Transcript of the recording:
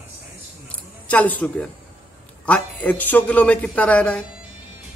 40 रुपया। और 100 किलो में कितना रह रहा है?